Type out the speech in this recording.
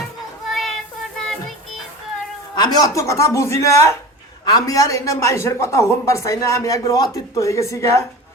এখন আমি কি করব? আমি অত কথা বুঝি না, আমি আর এনে মানুষের কথা হনবার চাই না, আমি একবার অতীত হয়ে গেছি গা।